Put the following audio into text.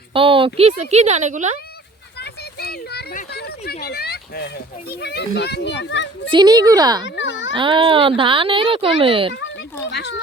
ও কি কি ধান এগুলা? চিনি গুঁড়া। ধান এরকমের।